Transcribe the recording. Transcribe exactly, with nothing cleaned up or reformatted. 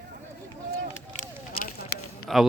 Abu.